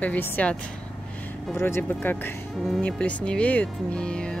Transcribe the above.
Висят, вроде бы как не плесневеют, не